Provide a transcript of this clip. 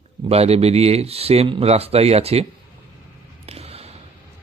বাইরে বেরিয়ে সেম রাস্তাই আছে।